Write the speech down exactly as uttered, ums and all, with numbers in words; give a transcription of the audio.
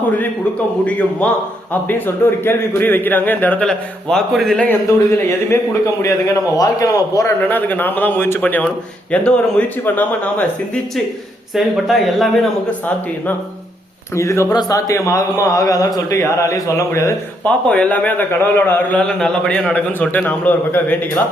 வாக்குறுதி கொடுக்க முடியுமா அப்படின்னு சொல்லிட்டு ஒரு கேள்விக்குறி வைக்கிறாங்க இந்த இடத்துல. வாக்குறுதியில எந்த உறுதியில எதுவுமே கொடுக்க முடியாதுங்க. நம்ம வாழ்க்கை நம்ம போராடணும்னா அதுக்கு நாம தான் முயற்சி பண்ணி ஆகணும். எந்த ஒரு முயற்சி பண்ணாம நாம சிந்திச்சு செயல்பட்டா எல்லாமே நமக்கு சாத்தியம் தான். இதுக்கப்புறம் சாத்தியம் ஆகுமா ஆகாதான்னு சொல்லிட்டு யாராலையும் சொல்ல முடியாது. பார்ப்போம், எல்லாமே அந்த கடவுளோட அருளால நல்லபடியா நடக்கும்னு சொல்லிட்டு நாமளும் ஒரு பக்கம் வேண்டிக்கலாம்.